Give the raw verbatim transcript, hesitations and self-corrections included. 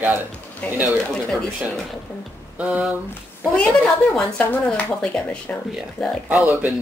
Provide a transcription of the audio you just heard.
Got it. You know, we were hoping for Michonne. Um. Well, we have another one, so I'm gonna hopefully get Michonne. Yeah. I like her. I'll open.